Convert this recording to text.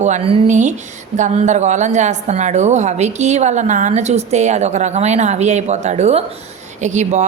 అన్నీ గందరగోళం చేస్తున్నాడు. హవికి వాళ్ళ నాన్న చూస్తే అదొక రకమైన హవి అయిపోతాడు. ఇక ఈ.